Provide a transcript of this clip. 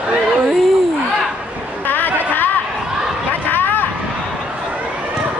เฮ้ย ช้าช้าช้าช้า